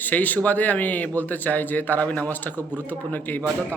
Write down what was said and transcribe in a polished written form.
সেই সুবাদে আমি বলতে চাই যে তারাবি নামাজটা খুব গুরুত্বপূর্ণ একটি ইবাদত।